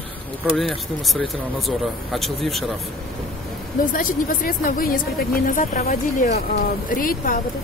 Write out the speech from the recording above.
Управление архитектурно-строительного надзора Ачилдиев Шараф. Ну, значит, непосредственно вы несколько дней назад проводили рейд по вот.